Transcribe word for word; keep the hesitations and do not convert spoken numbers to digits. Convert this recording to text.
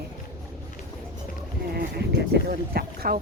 เอ่อเดี๋ยวจะโดนจับเข้า